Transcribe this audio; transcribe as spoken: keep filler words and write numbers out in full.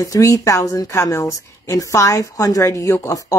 Three thousand camels and five hundred yoke of